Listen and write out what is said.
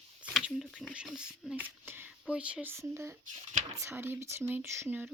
Saçım dökülmüş anasını. Neyse. Bu içerisinde tarihi bitirmeyi düşünüyorum.